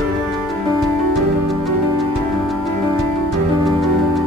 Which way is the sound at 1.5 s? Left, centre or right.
Centre.